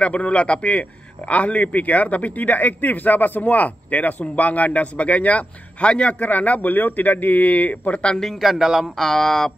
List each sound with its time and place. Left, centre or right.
0.0 s a man's voice: left
8.0 s speech: centre
8.4 s a man's voice: centre
8.9 s speech: centre